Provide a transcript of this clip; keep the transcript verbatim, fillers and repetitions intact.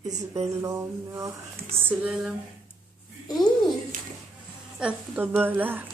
İzi belli olmuyor. Silelim. İyi. Evet, bu da böyle.